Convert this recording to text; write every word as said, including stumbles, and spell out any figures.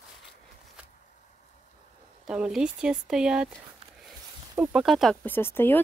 Там листья стоят. Ну, пока так пусть остается.